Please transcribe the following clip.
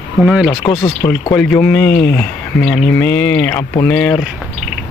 Una de las cosas por el cual yo me animé a poner